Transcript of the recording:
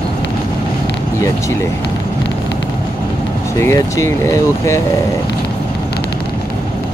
Y a Chile. Llegué a Chile, Euge.